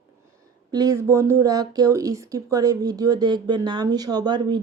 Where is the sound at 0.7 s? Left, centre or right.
Centre.